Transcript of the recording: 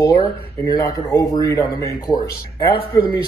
And you're not going to overeat on the main course. After the